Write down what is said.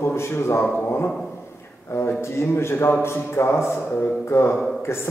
Porušil zákon tím, že dal příkaz ke.